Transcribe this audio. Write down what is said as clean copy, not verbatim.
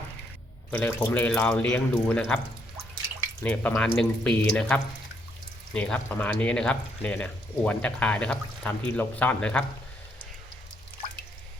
ก็เลยผมเลยลองเลี้ยงดูนะครับ นี่ประมาณ1 ปีนะครับ นี่ครับประมาณนี้นะครับเนี่ยนะอวนตะข่ายนะครับทำที่หลบซ่อนนะครับ